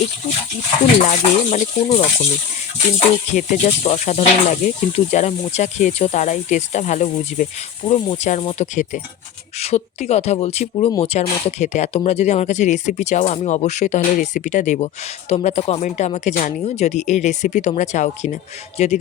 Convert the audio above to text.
একটু তিতো লাগে, মানে কোনো রকমে, কিন্তু খেতে জাস্ট অসাধারণ লাগে। কিন্তু যারা মোচা খেয়েছো তারা এই টেস্টটা ভালো বুঝবে, পুরো মোচার মতো খেতে। সত্যি কথা বলছি, পুরো মোচার মতো খেতে। আর তোমরা যদি আমার কাছে রেসিপি চাও, আমি অবশ্যই তাহলে রেসিপিটা দেবো। তোমরা তো কমেন্টে আমাকে জানিও যদি এই রেসিপি তোমরা চাও কি না। যদি।